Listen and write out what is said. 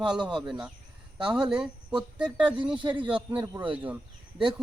ভালো হবে না। তাহলে প্রত্যেকটা জিনিসেরই যত্নের প্রয়োজন। দেখুন।